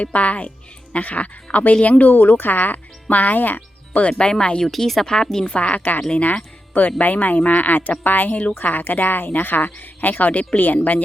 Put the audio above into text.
ป้ายนะคะ เอาไปเลี้ยงดูลูกค้าไม้อะเปิดใบใหม่อยู่ที่สภาพดินฟ้าอากาศเลยนะ เปิดใบใหม่มาอาจจะป้ายให้ลูกค้าก็ได้นะคะ ให้เขาได้เปลี่ยนบรร